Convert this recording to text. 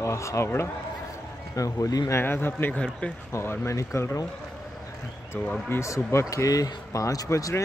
हावड़ा। मैं होली में आया था अपने घर पे और मैं निकल रहा हूँ। तो अभी सुबह के 5 बज रहे हैं।